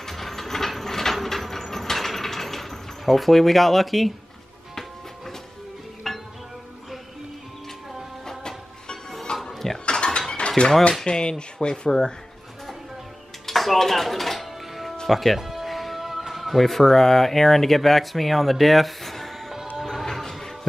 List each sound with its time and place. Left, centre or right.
0.1 s a sound: centre
1.1 s mechanisms: centre
6.0 s music: centre
9.4 s music: centre
9.8 s a sound: left
10.6 s speech: left
13.5 s music: centre
17.3 s speech: centre
19.8 s music: centre